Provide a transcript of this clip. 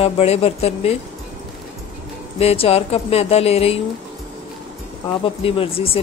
बड़े बर्तन में मैं 4 कप मैदा ले रही हूँ, आप अपनी मर्ज़ी से।